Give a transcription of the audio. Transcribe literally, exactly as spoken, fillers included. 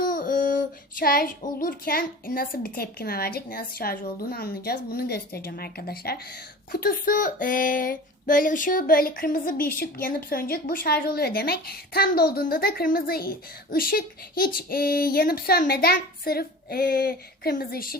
E, şarj olurken nasıl bir tepkime verecek, nasıl şarj olduğunu anlayacağız. Bunu göstereceğim arkadaşlar. Kutusu e, böyle ışığı böyle kırmızı bir ışık yanıp sönecek. Bu şarj oluyor demek. Tam dolduğunda da kırmızı ışık hiç e, yanıp sönmeden sırf e, kırmızı ışık.